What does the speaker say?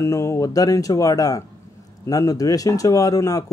నన్ను ఉద్ధరించువాడా, నన్ను ద్వేషించువారు నాకు.